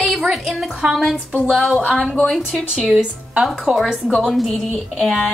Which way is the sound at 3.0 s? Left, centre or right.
Right.